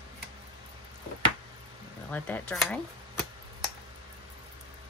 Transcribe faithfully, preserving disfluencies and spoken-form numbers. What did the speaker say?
I'm gonna let that dry.